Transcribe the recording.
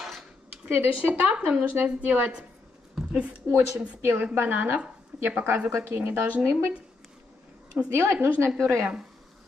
Следующий этап: нам нужно сделать из очень спелых бананов. Я показываю, какие они должны быть. Сделать нужно пюре.